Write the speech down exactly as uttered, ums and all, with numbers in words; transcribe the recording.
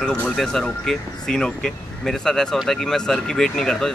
को बोलते हैं sir okay, scene okay. मेरे साथ ऐसा होता है कि मैं सर की वेट नहीं करता।